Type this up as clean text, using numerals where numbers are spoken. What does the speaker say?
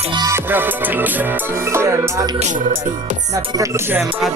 Robię ten siema tutaj. Napisać siema.